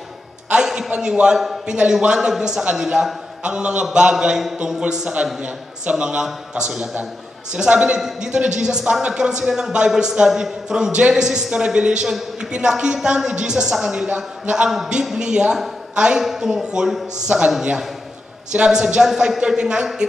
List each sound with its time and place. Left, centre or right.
0.8 s a man's voice: right
15.5 s a sound: centre
16.0 s speech: centre
18.5 s speech: centre